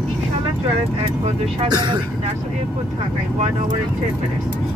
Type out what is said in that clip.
Inshallah to arrive at Hazrat Shahjalal International Airport, Dhaka in 1 hour and 10 minutes.